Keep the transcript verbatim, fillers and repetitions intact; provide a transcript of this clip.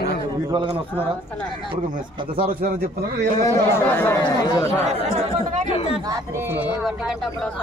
వీటి వాళ్ళు కానీ వస్తున్నారా? ఇప్పుడు పెద్ద సార్ వచ్చినారని చెప్తున్నారు. రాత్రి ఒంటి గంట అప్పుడు.